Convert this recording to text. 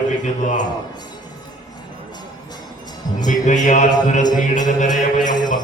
ആരംഭിക്കുന്നതാണ്. തുമ്പിക്കൈയാൽ തുരത്തിയിടുക കരയഭയം.